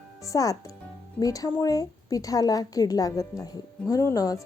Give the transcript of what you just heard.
7. मिठामुळे पिठाला कीड लागत नाही, म्हणूनच.